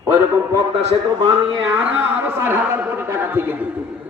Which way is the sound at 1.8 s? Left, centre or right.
Right.